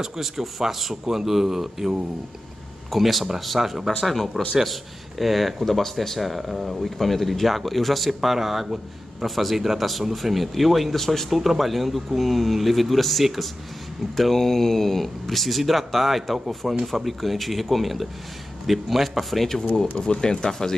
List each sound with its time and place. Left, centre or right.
0.0 s speech: centre
2.9 s speech: centre
5.7 s speech: centre
6.1 s speech: centre
20.0 s speech: left